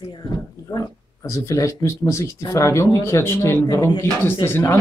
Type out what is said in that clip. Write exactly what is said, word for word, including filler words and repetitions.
Also vielleicht müsste man sich die Frage umgekehrt stellen, warum gibt es das in